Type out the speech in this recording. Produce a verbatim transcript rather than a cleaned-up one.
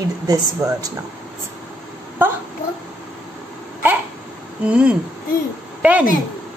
This word now. P E N. Pen.